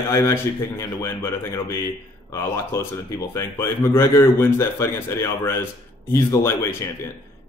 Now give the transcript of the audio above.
I'm actually picking him to win, but I think it'll be a lot closer than people think. But if McGregor wins that fight against Eddie Alvarez, he's the lightweight champion.